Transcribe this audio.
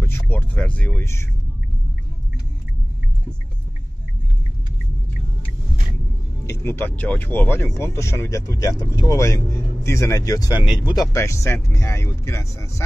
Hogy sportverzió is. Itt mutatja, hogy hol vagyunk pontosan, ugye tudjátok, hogy hol vagyunk. 1154 Budapest, Szent Mihály út 90.